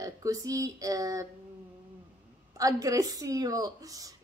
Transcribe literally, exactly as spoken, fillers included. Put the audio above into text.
Così eh, aggressivo.